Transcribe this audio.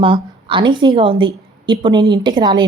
అనీజీగా ఉంది. ఇప్పుడు నేను ఇంటికి రాలేను.